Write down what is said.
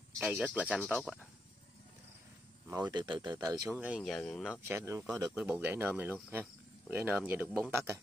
Cây rất là xanh tốt ạ. Môi từ từ từ từ xuống cái giờ nó sẽ có được cái bộ rễ nôm này luôn ha. Rễ nôm giờ được 4 tấc rồi.